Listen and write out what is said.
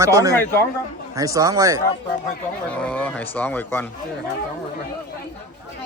มาตัวหนึ่ง ให้สองครับ ให้สองไว้ ครับครับให้สองไว้ อ๋อให้สองไว้ก่อน เออให้สองไว้ก่อน